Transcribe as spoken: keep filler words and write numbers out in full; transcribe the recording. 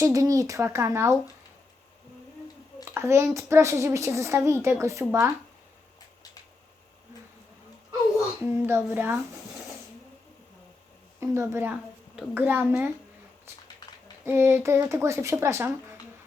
Dni trwa kanał. A więc proszę, żebyście zostawili tego suba. Mm, Dobra. Dobra, to gramy. Yy, te, za te głosy przepraszam.